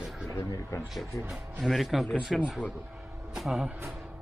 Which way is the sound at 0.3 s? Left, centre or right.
Left.